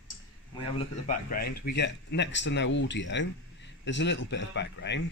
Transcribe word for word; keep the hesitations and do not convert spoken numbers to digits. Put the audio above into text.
We have a look at the background. We get next to no audio. There's a little bit of background.